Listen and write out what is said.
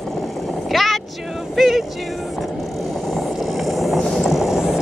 Got you, beat you.